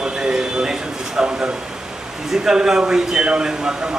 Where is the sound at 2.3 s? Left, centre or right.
Centre.